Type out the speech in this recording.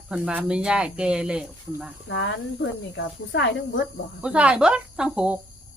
เพิ่นว่าแม่ยายแก่แล้วเพิ่นว่า หลานเพิ่นนี่ก็ผู้ชายทั้งเบิดบ่คะ ผู้ชายเบิดทั้งหก